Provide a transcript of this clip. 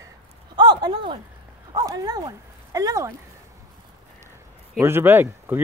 Oh, another one. Oh, another one. Another one. Where's your bag? Go get